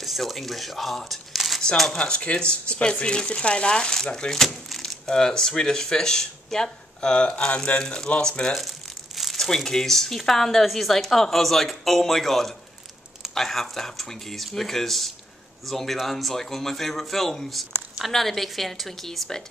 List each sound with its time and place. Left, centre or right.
0.0 s speech: centre
2.0 s speech: left
8.5 s crumpling: centre
9.5 s speech: centre